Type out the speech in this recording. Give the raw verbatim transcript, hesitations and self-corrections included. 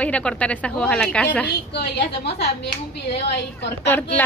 Ir a cortar esas hojas a la casa. Qué rico, y hacemos también un video ahí cortando.